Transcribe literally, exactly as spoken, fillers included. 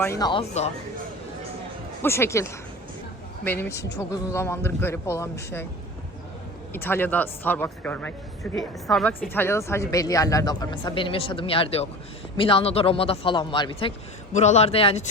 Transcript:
Yine az da. Bu şekil. Benim için çok uzun zamandır garip olan bir şey. İtalya'da Starbucks görmek. Çünkü Starbucks İtalya'da sadece belli yerlerde var. Mesela benim yaşadığım yerde yok. Milano'da, Roma'da falan var bir tek. Buralarda yani.